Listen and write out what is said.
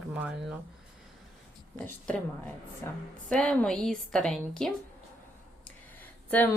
Нормально. Теж тримається. Це мої старенькі. Це